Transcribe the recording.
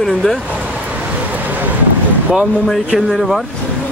Önünde balmum heykelleri var.